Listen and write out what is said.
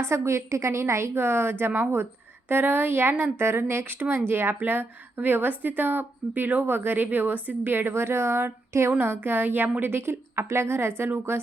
असं एक ठिकाणी नाही जमा होत. तर यानंतर नेक्स्ट म्हणजे आपलं व्यवस्थित पिलो वगैरे व्यवस्थित बेडवर ठेवणं, यामुळे देखील आपल्या घराचा लूक.